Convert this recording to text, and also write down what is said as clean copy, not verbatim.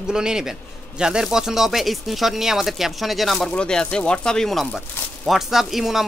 গুলো নিয়ে নেবেন। যাদের পছন্দ হবে স্ক্রিনশট নিয়ে আমাদের ক্যাপশনে যে নাম্বারগুলো দেওয়া আছে, WhatsApp imo number, WhatsApp imo.